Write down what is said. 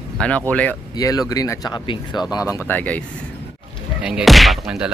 Ano, kulay yellow, green at saka pink. So abang-abang pa tayo guys. Ayan guys, napasok na yung dalawa.